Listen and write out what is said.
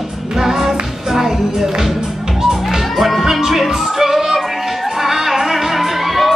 Lies fire, 100 stories high.